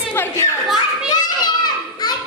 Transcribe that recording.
Watch me.